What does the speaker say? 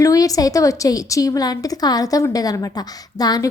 Fluids అయితే వచ్చాయి, చీము లాంటిది కారుతూ ఉండేదన్నమాట. దాన్ని.